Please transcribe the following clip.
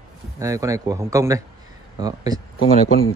Đây, con này của Hồng Kông đây. Đó, con này con.